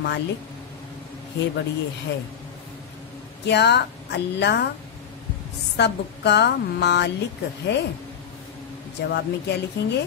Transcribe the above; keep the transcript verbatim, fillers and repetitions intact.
मालिक है बड़ी है। क्या अल्लाह सबका मालिक है? जवाब में क्या लिखेंगे?